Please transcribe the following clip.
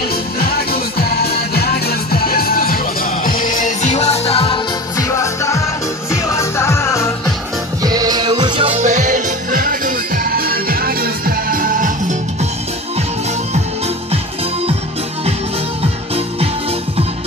Dragostea, dragostea. De ziua ta, ziua ta, ziua ta, eu îți ofer dragostea, dragostea.